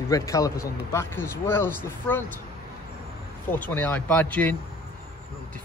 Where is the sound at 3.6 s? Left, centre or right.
Centre.